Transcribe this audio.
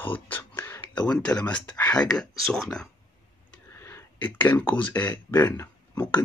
Hot، لو انت لمست حاجة سخنة، it can cause a burn، ممكن.